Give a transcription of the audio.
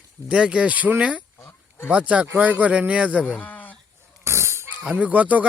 দেখে শুনে বাচ্চা ক্রয় করে নিয়ে যাবেন। আমি গতকাল।